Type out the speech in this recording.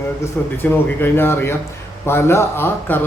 നിങ്ങൾക്ക് ശ്രദ്ധിച്ച് നോക്കിക്കഴിഞ്ഞാൽ അറിയാം, പല ആ